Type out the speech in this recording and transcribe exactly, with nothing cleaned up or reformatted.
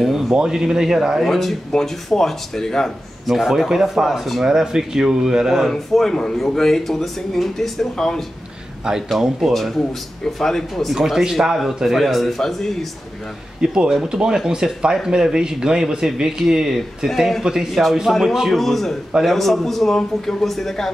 Um bonde de Minas Gerais. Bonde, bonde forte, tá ligado? Não foi coisa fácil, não era free kill, era. Pô, não foi, mano. E eu ganhei toda sem nenhum terceiro round. Ah, então, pô. E, tipo, eu falei, pô, incontestável, tá ligado? Falei, eu sei fazer isso, tá ligado? E, pô, é muito bom, né? Quando você faz a primeira vez, ganha, você vê que você é, tem potencial, isso tipo, valeu motiva. Uma blusa. Eu só Valeu a blusa. Pus o nome porque eu gostei da camisa.